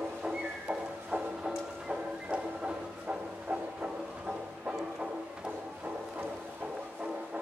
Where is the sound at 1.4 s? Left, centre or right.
Centre.